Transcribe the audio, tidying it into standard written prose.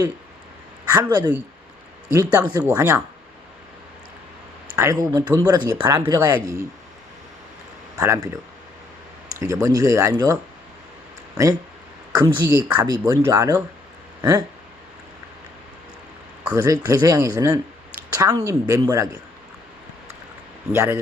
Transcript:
하루라도 일당 쓰고 하냐? 알고 보면 돈 벌어서 이제 바람 피러 가야지. 바람 피러. 이게 뭔 시간이 안 줘? 에? 금식의 값이 뭔 줄 알아? 에? 그것을 대서양에서는 창립 멤버라게. 이제.